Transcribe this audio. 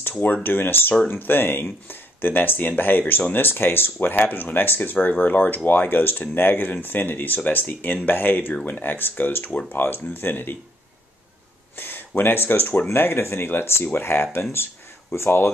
Toward doing a certain thing, then that's the end behavior. So in this case, what happens when x gets very, very large, y goes to negative infinity, so that's the end behavior when x goes toward positive infinity. When x goes toward negative infinity, let's see what happens. We follow